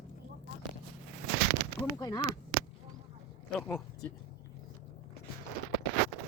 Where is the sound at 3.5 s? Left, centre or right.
Centre.